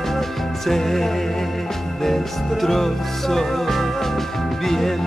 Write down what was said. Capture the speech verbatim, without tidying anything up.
Se destrozó bien.